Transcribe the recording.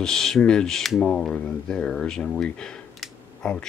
A smidge smaller than theirs, and we, ouch.